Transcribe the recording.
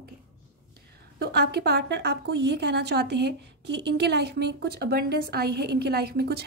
तो आपके पार्टनर आपको ये कहना चाहते हैं कि इनके लाइफ में कुछ अबंडेंस आई है, इनके लाइफ में कुछ